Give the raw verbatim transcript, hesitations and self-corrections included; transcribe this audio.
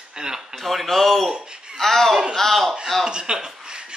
I know. I know. Tony, no! Ow, ow, ow.